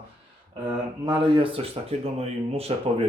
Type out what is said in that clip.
No ale jest coś takiego, no i muszę powiedzieć.